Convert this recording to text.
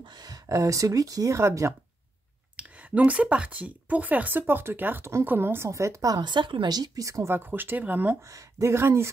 celui qui ira bien. Donc c'est parti, pour faire ce porte-carte, on commence en fait par un cercle magique puisqu'on va crocheter vraiment des granny.